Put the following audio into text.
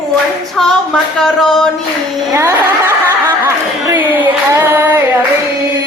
วนชอบมักกะโรนี รีเอ้ยรี